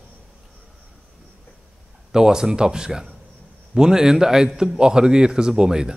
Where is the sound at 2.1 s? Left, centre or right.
Centre.